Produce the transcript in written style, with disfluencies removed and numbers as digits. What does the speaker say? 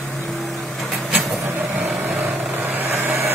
(no speech)